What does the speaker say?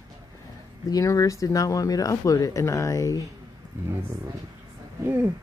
The universe did not want me to upload it, and I... Yeah.